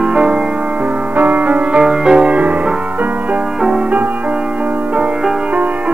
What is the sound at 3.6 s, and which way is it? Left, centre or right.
Music, centre.